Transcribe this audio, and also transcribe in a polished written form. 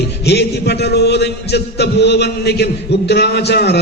హేతి పటలోదంచిత్త పోవన్నికిన్ ఉగ్రాచార.